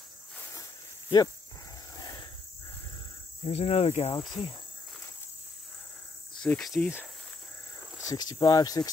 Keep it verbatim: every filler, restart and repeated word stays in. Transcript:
Yep. Here's another galaxy. sixties, sixty-five, sixty.